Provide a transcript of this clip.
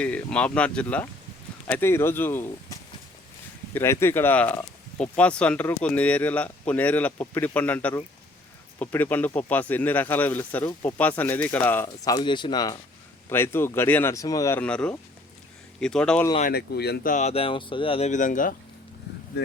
మహబూబ్నగర్ జిల్లా. అయితే ఈరోజు ఈ రైతు ఇక్కడ పొప్పాసు అంటారు, కొన్ని ఏరియాల పొప్పిడి పండు అంటారు. పొప్పిడి పండు, పొప్పాసు ఎన్ని రకాలుగా పిలుస్తారు. పొప్పాసు అనేది ఇక్కడ సాగు చేసిన రైతు గడియ నరసింహ గారు ఉన్నారు. ఈ తోట వలన ఆయనకు ఎంత ఆదాయం వస్తుంది, అదేవిధంగా.